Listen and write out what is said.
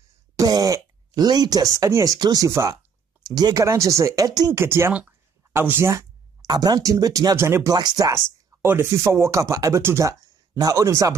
Pɛɛ latest ɛne exclusive a deɛ gada nkyɛ sɛ Eddie Nketiah no, abusua, aberante no bɛtumi adwane Black Stars ɔde FIFA World Cup a ɛbɛto dwa na onim sɛ.